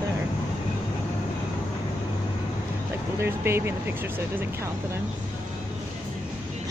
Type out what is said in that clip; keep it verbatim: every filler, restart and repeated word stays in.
There. Like, well, there's a baby in the picture, so it doesn't count that I'm.